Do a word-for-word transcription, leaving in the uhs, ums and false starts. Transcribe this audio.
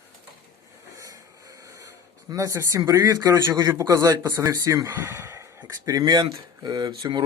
Настя, всім привіт. Короче, хочу показати, пацани, всім експеримент. Е, В цьому.